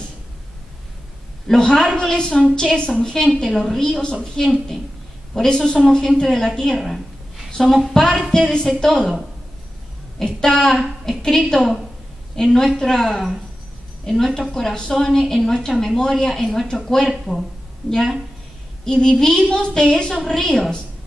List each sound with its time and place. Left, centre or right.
1.5 s speech: centre
4.4 s a woman's voice: centre
10.1 s a woman's voice: centre
17.1 s a woman's voice: centre
18.9 s speech: centre